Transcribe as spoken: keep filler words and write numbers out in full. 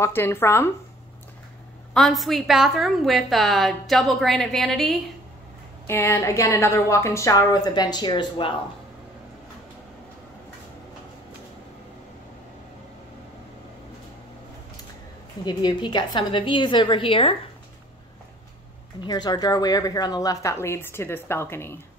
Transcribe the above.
Walked in from. Ensuite bathroom with a double granite vanity, and again, another walk-in shower with a bench here as well. I'll give you a peek at some of the views over here. And here's our doorway over here on the left that leads to this balcony.